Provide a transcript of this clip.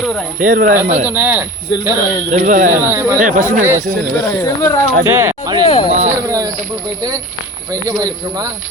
சேர்வராயன் மலை. செல்வராயன். ஏய், first. Servarayan temple போயிட்டு இப்போ எங்கே போயிட்டு இருக்கோம்னா?